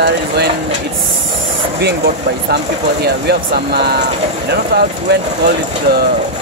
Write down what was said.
That is when it's being bought by some people here. We have some, I don't know how to call it.